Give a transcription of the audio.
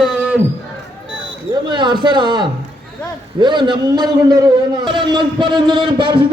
ఏమయ్యా అర్సరా, ఏదో నెమ్మదిగా ఉండరు. ఏమో మున్సిపల్ ఇంజనీర్ పరిస్థితి.